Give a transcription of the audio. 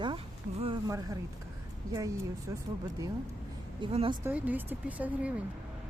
В маргаритках. Я її ось освободила. І вона стоїть 250 гривень.